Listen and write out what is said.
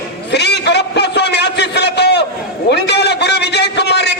శ్రీ గురప్ప స్వామి ఆశీస్సులతో ఉండేల గురు విజయ్ కుమార్.